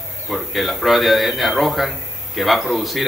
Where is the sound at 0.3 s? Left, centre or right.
Centre.